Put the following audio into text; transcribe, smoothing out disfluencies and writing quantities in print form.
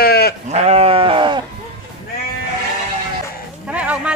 ทำไมออกมา